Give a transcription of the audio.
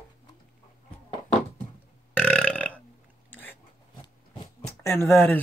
And that is